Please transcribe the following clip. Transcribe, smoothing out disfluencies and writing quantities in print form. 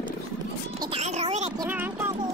Estaba el Robert aquí en la banca.